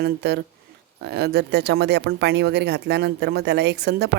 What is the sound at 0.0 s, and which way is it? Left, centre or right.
Speech, right.